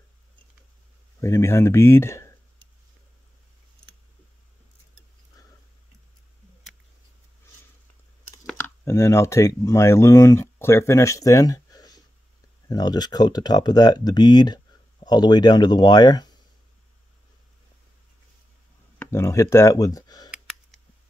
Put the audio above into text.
Right in behind the bead. And then I'll take my Loon Clear Finish Thin, and I'll just coat the top of that, the bead, all the way down to the wire. Then I'll hit that with